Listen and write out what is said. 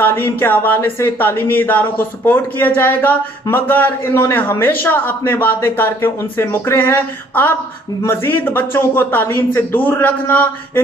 तालीम के हवाले से तालीमी इदारों को सपोर्ट किया जाएगा, मगर इन्होंने हमेशा अपने वादे करके उनसे मुकरे हैं। अब मज़ीद बच्चों को तालीम से दूर रखना,